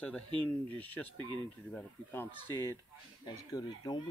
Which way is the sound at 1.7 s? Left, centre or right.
Centre.